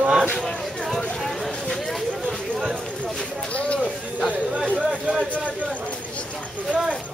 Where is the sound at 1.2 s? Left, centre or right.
Centre.